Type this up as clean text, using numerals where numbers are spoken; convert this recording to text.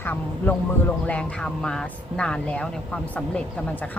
ทำลงมือลงแรงทำมานานแล้วเนี่ยความสำเร็จกำลังจะเข้า